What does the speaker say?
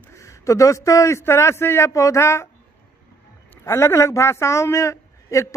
तो दोस्तों, इस तरह से यह पौधा अलग अलग भाषाओं में एक।